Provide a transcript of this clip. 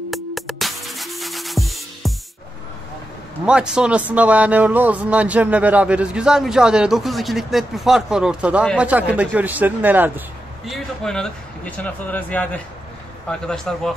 Maç sonrasında Bayan Everlose'undan Cem'le beraberiz. Güzel mücadele. 9-2'lik net bir fark var ortada. Evet, Maç hakkındaki görüşlerin nelerdir? İyi bir top oynadık. Geçen haftalara ziyade arkadaşlar bu hafta